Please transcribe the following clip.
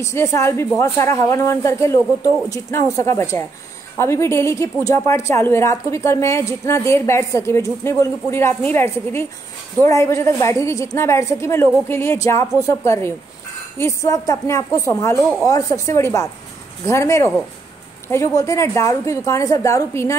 पिछले साल भी बहुत सारा हवन हवन करके लोगों तो जितना हो सका बचाया। अभी भी डेली की पूजा पाठ चालू है। रात को भी कल मैं जितना देर बैठ सकी, मैं झूठ नहीं बोलूँगी, पूरी रात नहीं बैठ सकी थी, 2-2:30 बजे तक बैठी थी, जितना बैठ सकी मैं लोगों के लिए जाप वो सब कर रही हूँ। इस वक्त अपने आप को संभालो और सबसे बड़ी बात, घर में रहो। है जो बोलते हैं ना दारू की दुकानें सब, दारू पीना।